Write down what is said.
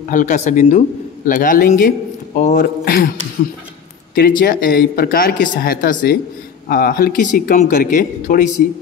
हल्का सा बिंदु लगा लेंगे और त्रिज्या प्रकार की सहायता से हल्की सी कम करके थोड़ी सी।